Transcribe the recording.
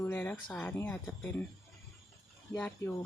ดูแลรักษานี่อาจจะเป็น ญาติโยม